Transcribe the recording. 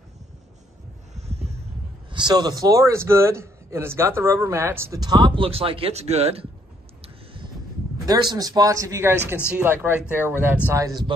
So the floor is good, and it's got the rubber mats. The top looks like it's good. There's some spots, if you guys can see, like right there where that side is.